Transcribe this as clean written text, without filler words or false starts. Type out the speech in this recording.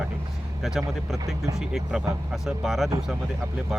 आहे. त्याच्यामध्ये प्रत्येक दिवशी एक प्रभाग असं 12 दिवसामध्ये आपले 12.